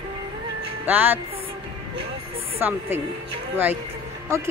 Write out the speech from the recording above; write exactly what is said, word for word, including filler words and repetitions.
That's something like, okay.